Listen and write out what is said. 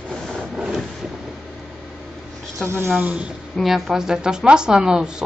Чтобы нам не опоздать. Потому что масло, оно